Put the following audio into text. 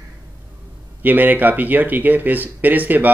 ये मैंने कॉपी किया, ठीक है। फिर इसके बाद।